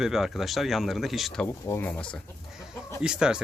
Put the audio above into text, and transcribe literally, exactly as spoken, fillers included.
Sebebi arkadaşlar, yanlarında hiç tavuk olmaması. İsterse